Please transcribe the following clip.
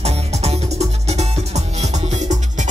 (no speech)